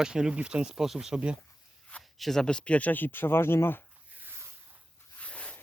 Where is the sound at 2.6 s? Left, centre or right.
Left.